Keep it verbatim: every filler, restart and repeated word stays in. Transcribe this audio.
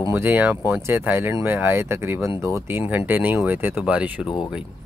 मुझे यहाँ पहुँचे, थाईलैंड में आए तकरीबन दो तीन घंटे नहीं हुए थे तो बारिश शुरू हो गई।